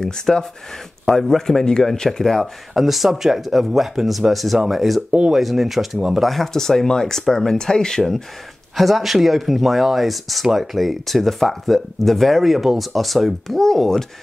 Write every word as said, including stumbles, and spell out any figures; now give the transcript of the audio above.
Stuff. I recommend you go and check it out. And the subject of weapons versus armor is always an interesting one, but I have to say my experimentation has actually opened my eyes slightly to the fact that the variables are so broad.